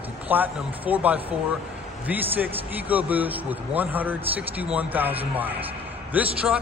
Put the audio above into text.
Platinum 4x4 V6 EcoBoost with 161,000 miles. This truck